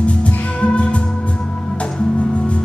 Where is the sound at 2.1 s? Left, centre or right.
Left.